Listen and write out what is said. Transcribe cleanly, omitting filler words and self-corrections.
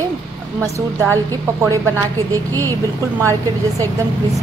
मसूर दाल के पकौड़े बना के देखिए, ये बिल्कुल मार्केट जैसे एकदम क्रिस्पी।